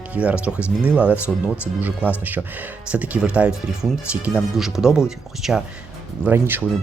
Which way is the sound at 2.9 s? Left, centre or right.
Right.